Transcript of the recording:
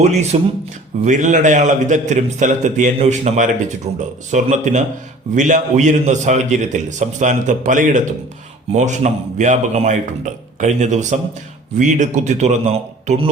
പോലീസും വിരലടയാള വിദഗ്ധരും സ്ഥലത്തെത്തി അന്വേഷണം ആരംഭിച്ചിട്ടുണ്ട്. സ്വർണത്തിന് വില ഉയരുന്ന സാഹചര്യത്തിൽ സംസ്ഥാനത്ത് പലയിടത്തും മോഷണം വ്യാപകമായിട്ടുണ്ട്. കഴിഞ്ഞ ദിവസം വീട് കുത്തി തുറന്ന്